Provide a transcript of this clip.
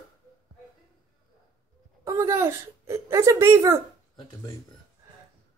Oh my gosh, that's a beaver. That's a beaver.